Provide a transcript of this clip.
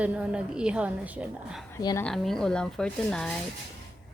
No, nag-ihaw na siya na. Yan ang aming ulam for tonight.